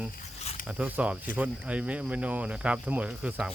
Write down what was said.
ทดสอบฉีดพ่นไอเมโนนะครับ ทั้งหมดก็คือ 3